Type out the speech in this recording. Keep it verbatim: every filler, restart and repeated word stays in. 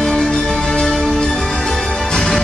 (no speech)